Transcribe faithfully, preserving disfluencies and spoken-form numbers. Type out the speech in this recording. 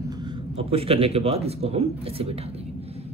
और पुश करने के बाद इसको हम ऐसे बैठा देंगे।